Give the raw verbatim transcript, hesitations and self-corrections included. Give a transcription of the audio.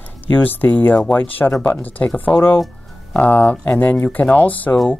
Use the uh, white shutter button to take a photo, uh, and then you can also